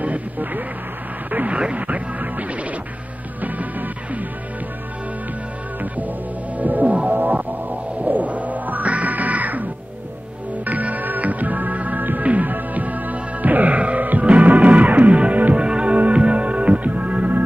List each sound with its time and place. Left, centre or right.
0.0 s speech: right
1.8 s music: right
5.8 s music: right
15.5 s music: right